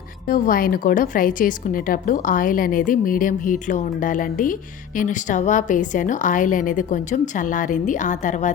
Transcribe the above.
వాయిని కూడా ఫ్రై చేసుకునేటప్పుడు ఆయిల్ అనేది మీడియం హీట్లో ఉండాలండి. నేను స్టవ్ ఆపేసాను. ఆయిల్ అనేది కొంచెం చల్లారింది. ఆ తర్వాత